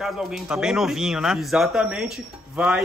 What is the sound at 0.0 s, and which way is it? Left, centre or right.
Speech, centre.